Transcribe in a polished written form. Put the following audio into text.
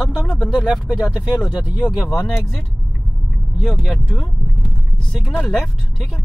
हम ना बंदे लेफ्ट पे जाते फेल हो जाते। ये हो गया 1 एग्जिट, ये हो गया 2, सिग्नल लेफ्ट, ठीक है।